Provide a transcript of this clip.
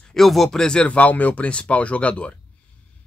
Eu vou preservar o meu principal jogador.